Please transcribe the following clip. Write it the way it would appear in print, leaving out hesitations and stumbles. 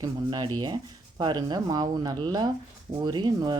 முன்னாடியே பாருங்கள், மாவு நல்லா ஊறி.